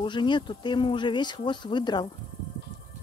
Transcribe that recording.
Уже нету, ты ему уже весь хвост выдрал.